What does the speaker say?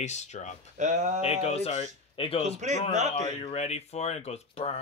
Bass drop. It goes. It goes. Complete nothing. Are you ready for it? It goes.